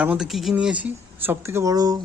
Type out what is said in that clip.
তার মধ্যে কী কী নিয়েছি, সব থেকে বড়।